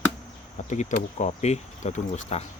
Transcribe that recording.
Lepah tu kito buko api, kito tunggu seta.